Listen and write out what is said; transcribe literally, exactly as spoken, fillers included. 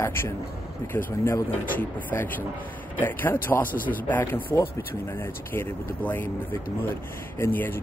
Because we're never gonna achieve perfection. That kind of tosses us back and forth between uneducated with the blame, the victimhood, and the educated.